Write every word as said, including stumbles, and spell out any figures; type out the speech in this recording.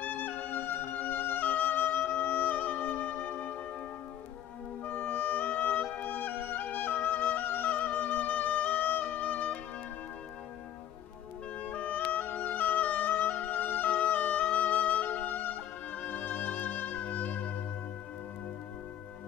(no speech)